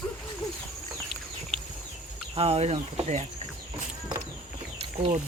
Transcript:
হ্যাঁ, ওইরকম তো।